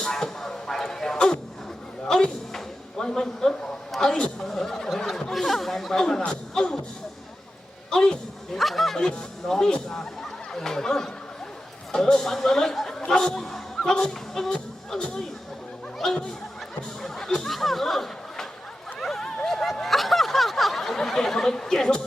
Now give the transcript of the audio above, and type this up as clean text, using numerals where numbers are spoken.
เอาดิ ไม่ เอาดิ แรงไปป่ะล่ะ เอาดิ เอาดิ เอาดิ น้อง มา เออฟันมาเลยฟันเลยฟันเลยฟันเลยฟันเลยฟันเลย แย่ทำไมแย่ทำไม